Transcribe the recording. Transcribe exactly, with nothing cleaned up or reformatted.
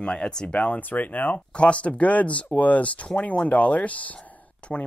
My Etsy balance right now. Cost of goods was twenty-one dollars.